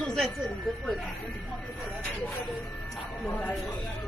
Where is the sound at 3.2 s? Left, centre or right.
Left.